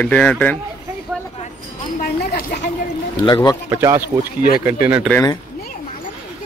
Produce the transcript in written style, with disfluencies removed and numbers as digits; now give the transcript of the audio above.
Container train लगभग 50 coach की यह कंटेनर ट्रेन है।